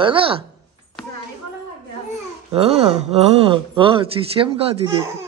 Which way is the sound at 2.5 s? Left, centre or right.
Centre.